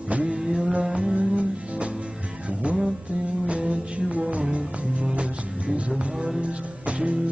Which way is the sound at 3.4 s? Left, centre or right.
Right.